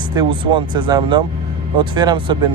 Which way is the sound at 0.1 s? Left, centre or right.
Centre.